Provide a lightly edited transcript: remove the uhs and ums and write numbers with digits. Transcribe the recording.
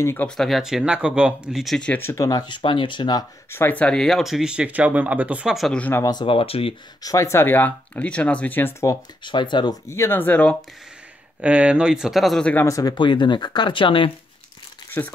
Wynik obstawiacie, na kogo liczycie, czy to na Hiszpanię, czy na Szwajcarię. Ja oczywiście chciałbym, aby to słabsza drużyna awansowała, czyli Szwajcaria. Liczę na zwycięstwo Szwajcarów 1-0. No i co? Teraz rozegramy sobie pojedynek karciany. Wszystko.